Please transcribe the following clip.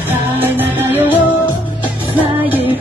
Tayo na tayo.